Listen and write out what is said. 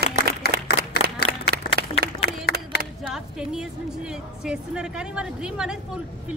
నేనైతే సింపుల్ ఏం లేదు, వాళ్ళు జాబ్స్ 10 years నుంచి చేస్తున్నారు, కానీ వాళ్ళ డ్రీమ్ అనేది ఫుల్ఫిల్.